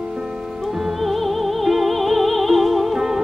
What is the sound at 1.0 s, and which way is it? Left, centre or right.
Music, centre.